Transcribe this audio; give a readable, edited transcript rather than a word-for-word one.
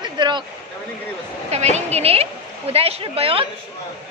الدراك 80 جنيه بس. 80 جنيه. وده قشر بياض.